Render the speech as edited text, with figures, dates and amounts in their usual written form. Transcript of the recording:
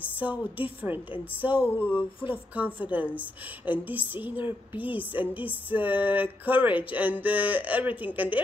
So different and so full of confidence and this inner peace and this courage and everything. And